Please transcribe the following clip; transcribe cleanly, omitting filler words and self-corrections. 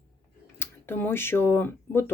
Тому що бутон.